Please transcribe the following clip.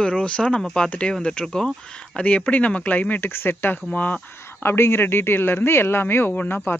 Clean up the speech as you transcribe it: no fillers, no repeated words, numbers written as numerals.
ரோஸாக நம்ம பார்த்துட்டே வந்துட்ருக்கோம். அது எப்படி நம்ம கிளைமேட்டுக்கு செட் ஆகுமா அப்படிங்கிற டீட்டெயிலேருந்து எல்லாமே ஒவ்வொன்றா பார்த்து.